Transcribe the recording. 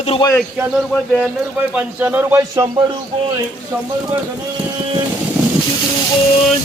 रुपये, 91 रुपये, 92 रुपये, 95 रुपये, 100 रुपये, 100 रुपये, 30 रुपये.